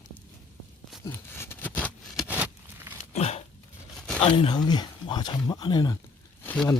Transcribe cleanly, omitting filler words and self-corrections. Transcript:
안에는 흙이, 와, 참, 안에는 들어간.